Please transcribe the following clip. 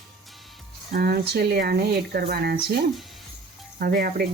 છેલ્લે આને એડ કરવાના છે. હવે આપણે.